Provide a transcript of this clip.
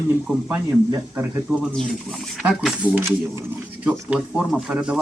Компаніям для таргетованої реклами. Також було виявлено, що платформа передавала.